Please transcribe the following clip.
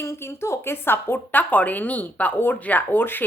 কিন্তু ওকে সাপোর্টটা করেনি বা ওর।